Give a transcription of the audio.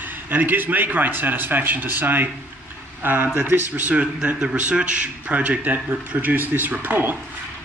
And it gives me great satisfaction to say that the research project that produced this report